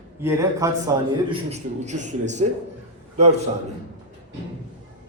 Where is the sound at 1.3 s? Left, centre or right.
Right.